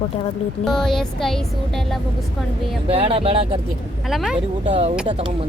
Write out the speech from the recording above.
ಯಾವಾಗಲೂ ಇರಲಿ. Yes guys, ಊಟ ಎಲ್ಲ ಮುಗಿಸ್ಕೊಂಡ್ವಿ. ಬೇಡ ಬೇಡ ಕರ್ತಿ. ಅಲ್ಲಮ್ಮ. ಬರೀ ಊಟ ಊಟ ತಗೊಂಡ್ಬಂದು.